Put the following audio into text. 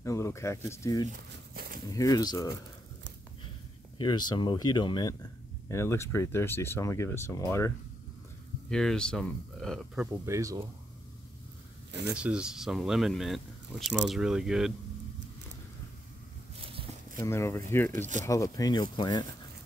A little cactus dude. And here's some mojito mint, and it looks pretty thirsty, so I'm gonna give it some water. Here's some purple basil, and this is some lemon mint, which smells really good. And then over here is the jalapeno plant.